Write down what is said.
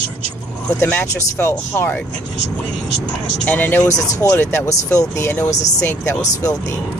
But the mattress felt hard. And then there was a toilet that was filthy, and there was a sink that was filthy.